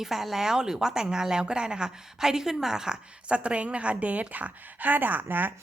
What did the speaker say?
แฟนแล้วหรือว่าแต่งงานแล้วก็ได้นะคะไพ่ที่ขึ้นมาค่ะ Strength นะคะ Death ค่ะ5ดาบนะ